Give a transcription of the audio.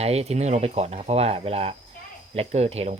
ช้ทินเนอร์ลงไปก่อนนะครับ เพราะว่าเวลา แลกเกอร์เทลง